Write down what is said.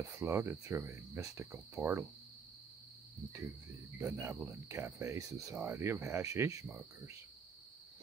Floated through a mystical portal into the benevolent cafe society of hashish smokers.